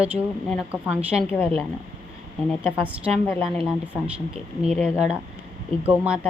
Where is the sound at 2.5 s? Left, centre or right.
Centre.